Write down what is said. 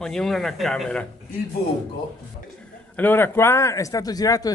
Ognuno ha una camera. Il buco. Allora qua è stato girato.